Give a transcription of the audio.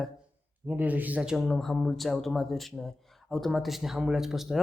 Nie dość, że się zaciągną hamulce automatyczne, automatyczny hamulec postojowy.